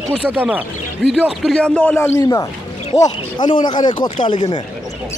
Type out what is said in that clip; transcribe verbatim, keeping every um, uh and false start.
Ko'rsataman. Video qilib turganimda ololmayman. Oh, ana uni qarang kattaligini.